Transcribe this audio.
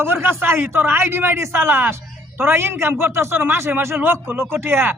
তোর কাছে চাহি, তোর আইডি মাইডি চালাস, তোরা ইনকাম করতেছ তোর মাসে মাসে লক্ষ লক্ষ টাকা।